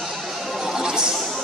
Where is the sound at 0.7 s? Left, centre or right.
Right.